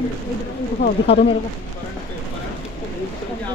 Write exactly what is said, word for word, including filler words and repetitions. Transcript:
दिखा दो मेरे को।